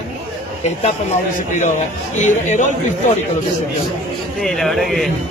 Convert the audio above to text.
Etapa Mauricio Quiroga. Y heroico histórico lo que se dio. Sí, la verdad que